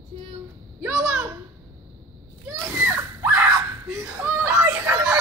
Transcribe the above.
2, YOLO! Oh, you got